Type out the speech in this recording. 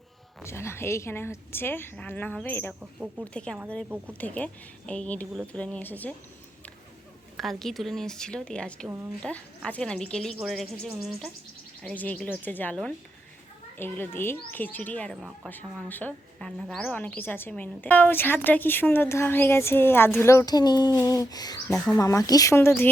চলো, এইখানে হচ্ছে রান্না হবে। এই দেখো পুকুর থেকে, আমাদের এই পুকুর থেকে এই ইঁটগুলো তুলে নিয়ে এসেছে, কালকেই তুলে নিয়ে এসেছিলো। দিয়ে আজকে উনুনটা, আজকে না বিকেলেই করে রেখেছে উনুনটা। আর এই যে এগুলো হচ্ছে জ্বালন, এগুলো দিয়েই খিচুড়ি আর কষা মাংস রান্না হবে। আরও অনেক কিছু আছে মেনুতে। ও ছাদটা কি সুন্দর ধোয়া হয়ে গেছে, আর ধুলো ওঠেনি। দেখো মামা কি সুন্দর ধুয়ে।